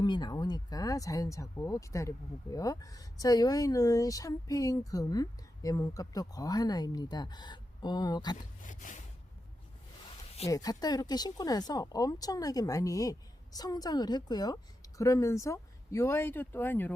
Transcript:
금이 나오니까 자연자고 기다려 보고요. 자, 이 아이는 샴페인 금, 예, 몸값도 거한 아이입니다. 갖다 이렇게 심고 나서 엄청나게 많이 성장을 했고요. 그러면서 이 아이도 또한.